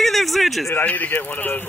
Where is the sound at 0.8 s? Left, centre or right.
Left.